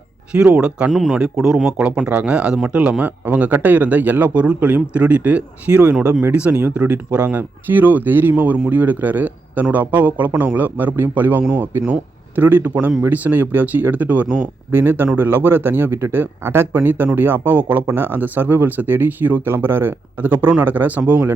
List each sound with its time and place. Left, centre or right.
0.3 s speech: centre
0.9 s a man's voice: centre